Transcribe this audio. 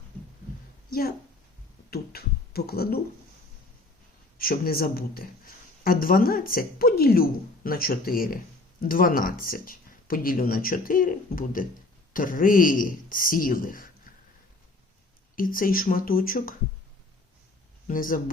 Я тут покладу, щоб не забути. А 12 поділю на 4. 12 поділю на 4 буде 3 цілих. І цей шматочок не забуду.